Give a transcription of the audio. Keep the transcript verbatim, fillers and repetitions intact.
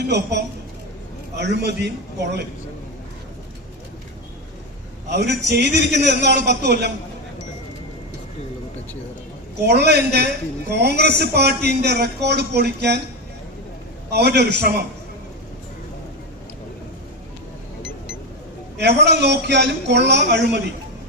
ഒപ്പം അഴിമതിയും കൊള്ളയും. അവര് ചെയ്തിരിക്കുന്നത് എന്താണ്? പത്ത് കൊല്ലം കൊള്ളന്റെ, കോൺഗ്രസ് പാർട്ടിന്റെ റെക്കോർഡ് പൊളിക്കാൻ അവരുടെ ഒരു ശ്രമം. എവിടെ നോക്കിയാലും കൊള്ള, അഴിമതി.